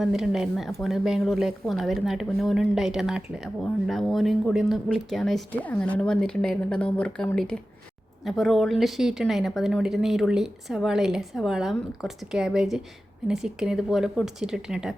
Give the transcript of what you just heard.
വന്നിട്ടുണ്ടായിരുന്നു. അപ്പോൾ ഓന് ബാംഗ്ലൂരിലേക്ക് പോകുന്ന വരുന്ന നാട്ടിൽ പിന്നെ ഓനുണ്ടായിട്ടാണ് നാട്ടിൽ. അപ്പോൾ ഓനും കൂടി ഒന്ന് വിളിക്കാമെന്ന് വെച്ചിട്ട് അങ്ങനെ ഓന് വന്നിട്ടുണ്ടായിരുന്നു കേട്ടോ നോമ്പ് തുറക്കാൻ വേണ്ടിയിട്ട്. അപ്പോൾ റോളിന്റെ ഷീറ്റ് ഉണ്ടായിരുന്നു. അപ്പോൾ അതിന് വേണ്ടിയിട്ട് നീരുള്ളി, സവാളയില്ലേ, സവാള, കുറച്ച് ക്യാബേജ്, പിന്നെ ചിക്കൻ ഇതുപോലെ പൊടിച്ചിട്ടിട്ടുണ്ട് കേട്ടോ.